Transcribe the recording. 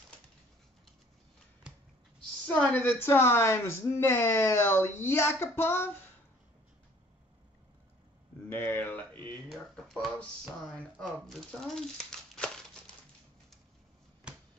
Sign of the times, Nail Yakupov. Nail Yakupov, sign of the times.